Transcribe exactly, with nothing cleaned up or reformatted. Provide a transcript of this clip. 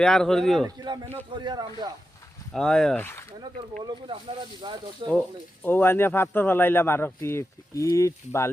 Share করে দিও। কিলা মেহনত করি আর আমরা। হয় হয়। মেহনতর ফল গুণ আপনারা দিবা দর্শক। ও ও আনিয়া পাথর ফেলাইলাম আর টিপ ইট বালি।